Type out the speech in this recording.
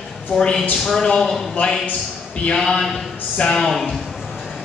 For eternal light beyond sound.